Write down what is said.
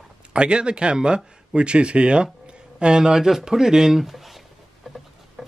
I get the camera, which is here, and I just put it in.